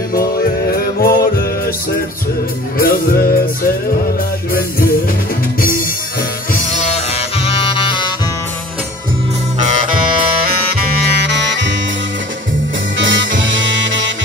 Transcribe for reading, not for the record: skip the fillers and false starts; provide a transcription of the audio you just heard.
Moje młode serce rozweselać będzie.